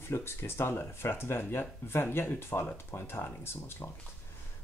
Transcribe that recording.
Fluxkristaller för att välja utfallet på en tärning som har slagit.